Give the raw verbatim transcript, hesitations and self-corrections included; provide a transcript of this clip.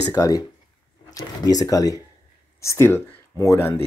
Basically, basically still more than this.